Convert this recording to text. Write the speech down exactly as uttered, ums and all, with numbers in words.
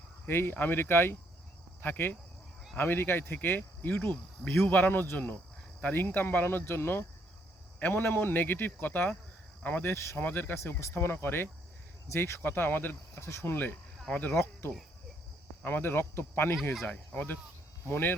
এই আমেরিকায় থাকে। আমেরিকায় থেকে ইউটিউব ভিউ বাড়ানোর জন্য, তার ইনকাম বাড়ানোর জন্য এমন এমন নেগেটিভ কথা আমাদের সমাজের কাছে উপস্থাপনা করে, যেই কথা আমাদের কাছে শুনলে আমাদের রক্ত আমাদের রক্ত পানি হয়ে যায়, আমাদের মনের।